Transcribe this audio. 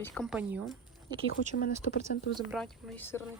Ось компаньйон, який хоче мене 100% забрати, мій сирний.